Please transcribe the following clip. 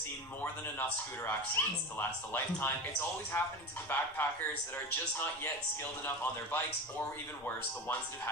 Seen more than enough scooter accidents to last a lifetime. It's always happening to the backpackers that are just not yet skilled enough on their bikes, or even worse, the ones that have had